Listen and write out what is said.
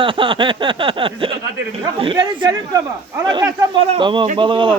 Bizim de kaderimiz. Yakup beni delirtme ama. Alacaksan balık al. Tamam, balık alalım.